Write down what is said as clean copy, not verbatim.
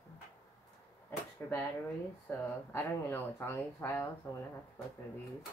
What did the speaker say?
Extra batteries, so I don't even know what's on these files, so I'm gonna have to go through these.